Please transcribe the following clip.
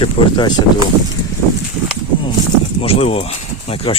Я повертаюся до, ну, можливо, найкращого.